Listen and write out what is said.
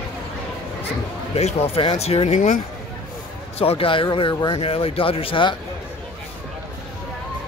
Some baseball fans here in England. Saw a guy earlier wearing an LA Dodgers hat.